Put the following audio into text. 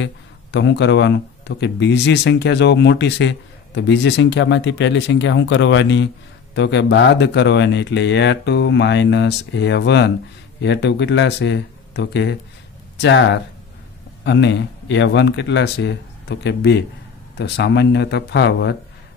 તો શું કરવાનું? તો કે બીજી સંખ્યા જો મોટી છે તો બીજી સંખ્યામાંથી પહેલી સંખ્યા શું કરવાની? તો કે બાદ કરવાની. એટલે a two minus a one. A two કેટલા છે? તો કે 4 અને એ વન કેટલા છે? તો કે 2. તો સામાન્ય તફાવત.